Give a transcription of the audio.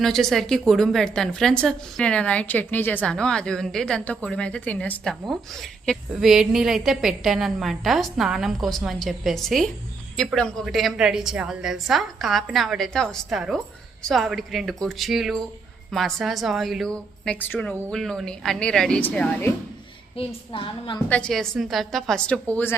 వచ్చేసరికి కుడుం పెడతాను ఫ్రెండ్స్. నేను నైట్ చట్నీ చేశాను, అది ఉంది, దాంతో కుడుము అయితే తినేస్తాము. వేడి నీళ్ళు అయితే పెట్టాను అనమాట స్నానం కోసం అని చెప్పేసి. ఇప్పుడు ఇంకొకటి ఏం రెడీ చేయాలి తెలుసా, కాపిన ఆవిడైతే వస్తారు. సో ఆవిడకి 2 కుర్చీలు, massage oil, next నువ్వుల నూనె అన్నీ రెడీ చేయాలి. నేను స్నానం అంతా చేసిన తర్వాత ఫస్ట్ పూజ.